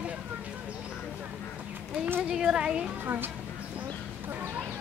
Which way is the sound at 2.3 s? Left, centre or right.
Centre.